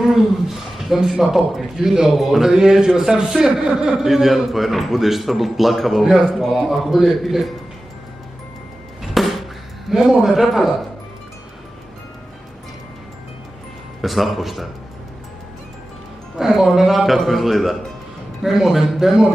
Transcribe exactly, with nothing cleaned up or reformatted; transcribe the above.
Da mi si ima pauk neki, vide ovo, zaježio sam se. Idi jedno po jedno, budeš to dlakavo. Ja, hvala, ako bude, ide. Nemoj me prepadat. Jes napao šta? Nemoj me napadat. Kako izgleda? Nemoj me, nemoj.